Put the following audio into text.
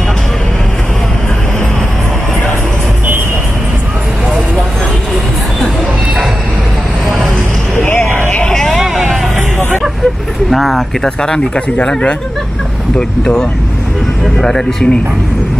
Nah, kita sekarang dikasih jalan udah untuk berada di sini.